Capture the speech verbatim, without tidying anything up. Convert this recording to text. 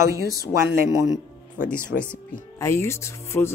I'll use one lemon for this recipe. I used frozen.